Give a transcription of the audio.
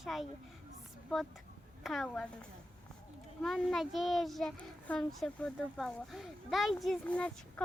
Dzisiaj spotkałem. Mam nadzieję, że Wam się podobało. Dajcie znać.